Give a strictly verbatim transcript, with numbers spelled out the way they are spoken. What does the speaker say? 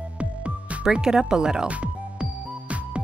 Break it up a little.